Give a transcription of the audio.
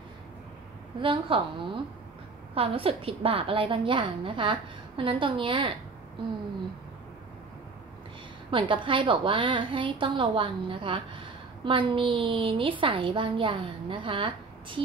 เรื่องของ ความรู้สึกผิดบาปอะไรบางอย่างนะคะ เพราะนั้นตรงนี้ เหมือนกับไพ่บอกว่าให้ต้องระวังนะคะ มันมีนิสัยบางอย่างนะคะ